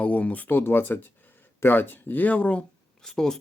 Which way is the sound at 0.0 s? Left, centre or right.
Left.